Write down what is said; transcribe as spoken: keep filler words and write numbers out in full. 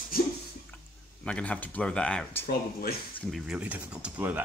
Am I gonna have to blur that out? Probably. It's gonna be really difficult to blur that.